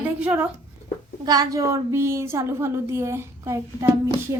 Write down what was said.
দেখি সরো, গাজর, বিনস, আলু ফালু দিয়ে কয়েকটা মিশিয়ে।